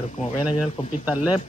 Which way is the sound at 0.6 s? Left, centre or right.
Centre.